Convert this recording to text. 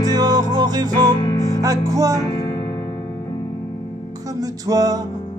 Dehors en rêvant à quoi? Comme toi.